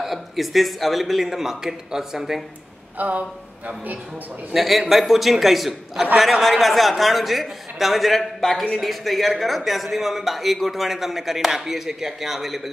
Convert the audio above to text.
Is this available in the market or something? એ ભાઈ, પૂછીને કહીશું. અત્યારે અમારી પાસે અથાણું છે. તમે જરા બાકીની ડીશ તૈયાર કરો, ત્યાં સુધીમાં અમે એ ગોઠવણે તમને કરીને આપીએ છીએ કે આ ક્યાં અવેલેબલ.